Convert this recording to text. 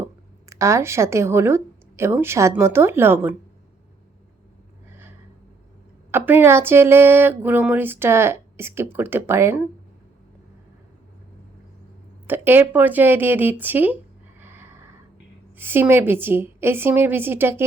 আর সাথে হলুদ এবং স্বাদ মতো লবণ। আপনি না চাইলে গুঁড়ো মরিচটা স্কিপ করতে পারেন। তো এর পর্যায়ে দিয়ে দিচ্ছি সিমের বিচি। এই সিমের বিচিটাকে